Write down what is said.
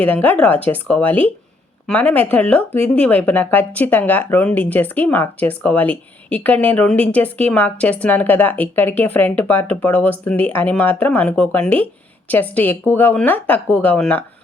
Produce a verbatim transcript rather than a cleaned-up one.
విధంగా డ్రా చేసుకోవాలి. మన మెథడ్లో క్రింది వైపున ఖచ్చితంగా రెండు ఇంచెస్కి మార్క్ చేసుకోవాలి. ఇక్కడ నేను రెండు ఇంచెస్కి మార్క్ చేస్తున్నాను కదా, ఇక్కడికే ఫ్రంట్ పార్ట్ పొడవు వస్తుంది అని మాత్రం అనుకోకండి. చెస్ట్ ఎక్కువగా ఉన్నా తక్కువగా ఉన్నా.